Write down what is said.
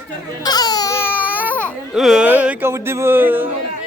এই কামড় দিব।